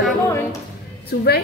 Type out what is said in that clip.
Moin. Zu